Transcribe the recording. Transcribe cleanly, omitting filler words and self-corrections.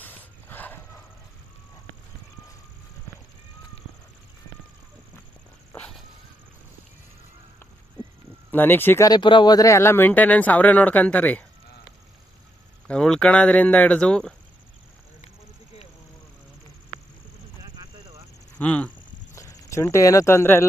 ನನಗೆ ಶಿಕಾರಿಪುರ ಹೋದ್ರೆ ಎಲ್ಲ ಮೇಂಟೆನೆನ್ಸ್ ಅವರೇ ನೋಡ್ಕೊಂತಾರೆ. ನಾನು ಉಳ್ಕೊಳೋದ್ರಿಂದ ಹಿಡಿದು. ಶುಂಠಿ ಏನೋ ತೊಂದರೆ ಇಲ್ಲ.